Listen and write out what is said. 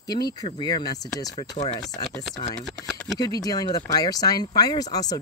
Give me career messages for Taurus at this time. You could be dealing with a fire sign. Fire is also